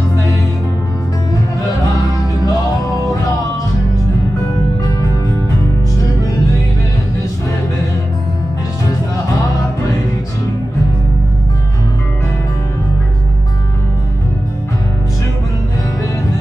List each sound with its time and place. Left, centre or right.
1.6 s music: left
4.8 s music: left